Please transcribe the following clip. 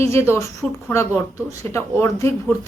এই যে 10 ফুট খোঁড়া গর্ত, সেটা অর্ধেক ভর্তি।